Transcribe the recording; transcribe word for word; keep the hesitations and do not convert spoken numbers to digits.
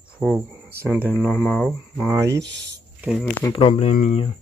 Fogo acendendo normal, mas temos um probleminha.